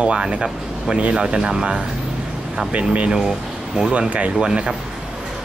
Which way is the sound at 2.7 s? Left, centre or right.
Right.